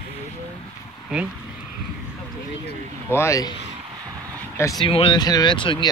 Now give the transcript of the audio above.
Hmm? Why? Has to be more than 10 minutes so we can get